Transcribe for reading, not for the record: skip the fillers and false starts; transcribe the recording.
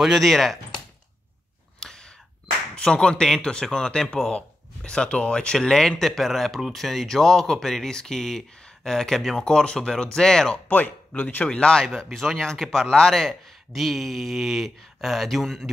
Voglio dire, sono contento, il secondo tempo è stato eccellente per produzione di gioco, per i rischi che abbiamo corso, ovvero zero. Poi, lo dicevo in live, bisogna anche parlare di un